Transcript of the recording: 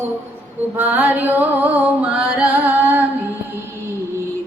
ઉભા રહ્યો મારા.